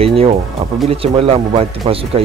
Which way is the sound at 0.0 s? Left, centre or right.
Right.